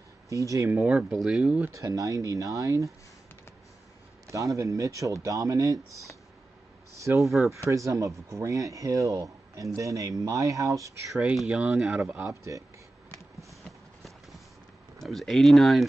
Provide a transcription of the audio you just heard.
DJ Moore blue to 99. Donovan Mitchell Dominance. Silver Prism of Grant Hill. And then a My House Trae Young out of Optic. That was 89.